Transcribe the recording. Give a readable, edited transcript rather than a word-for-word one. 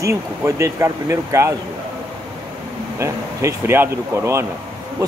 Foi identificado o primeiro caso, né? Resfriado do corona.